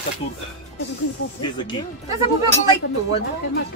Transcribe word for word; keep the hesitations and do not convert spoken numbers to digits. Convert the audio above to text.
Turca. Diz aqui. Estás a beber o meu leite todo?